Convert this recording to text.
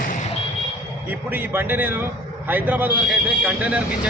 ఇప్పుడు ఈ బండి నేను హైదరాబాద్ వరకు అయితే కంటైనర్కి.